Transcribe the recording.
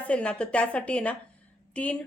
असेल ना तर त्यासाठी ना 3.